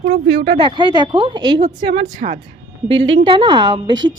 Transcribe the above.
পুরো ভিউটা দেখাই, দেখো এই হচ্ছে আমার ছাদ। বিল্ডিংটা না বেশি।